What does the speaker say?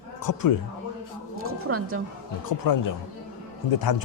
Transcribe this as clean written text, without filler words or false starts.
커플. 커플 한정. 응, 커플 한정. 근데 단.